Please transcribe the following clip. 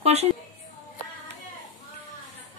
Question.